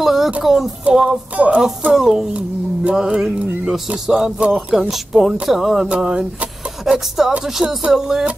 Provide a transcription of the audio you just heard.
Glück und vor Erfüllung. Nein, das ist einfach ganz spontan ein ekstatisches Erlebnis.